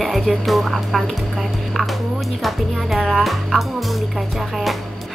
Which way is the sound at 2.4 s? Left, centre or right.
Centre.